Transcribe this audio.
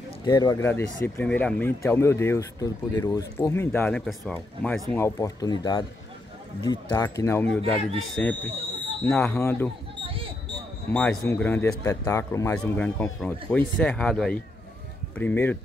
Quero agradecer primeiramente ao meu Deus Todo-Poderoso por me dar, né, pessoal, mais uma oportunidade de estar aqui na humildade de sempre, narrando mais um grande espetáculo, mais um grande confronto. Foi encerrado aí, primeiro.